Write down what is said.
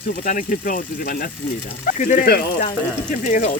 유튜버 다른 캠퍼들을 만났습니다. 그들의 일상. 오토 캠핑에서.